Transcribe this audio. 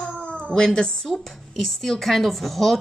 When the soup is still kind of hot.